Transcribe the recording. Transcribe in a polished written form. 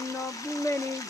Of many.